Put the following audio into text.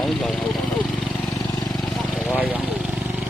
Wayang.